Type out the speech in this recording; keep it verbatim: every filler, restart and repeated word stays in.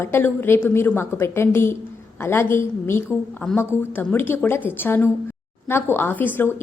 బట్టలు రేపు మీరు మాకు పెట్టండి. అలాగే మీకు, అమ్మకు, తమ్ముడికి కూడా తెచ్చాను. నాకు ఆఫీస్లో.